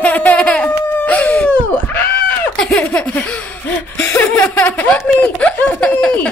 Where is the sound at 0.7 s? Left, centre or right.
Left.